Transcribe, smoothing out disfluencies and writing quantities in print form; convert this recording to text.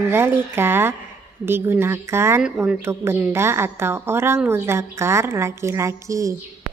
Dzalika digunakan untuk benda atau orang mudzakkar laki-laki.